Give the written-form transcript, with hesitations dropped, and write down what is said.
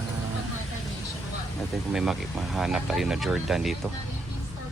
Natin kung may mahanap tayo na Jordan dito.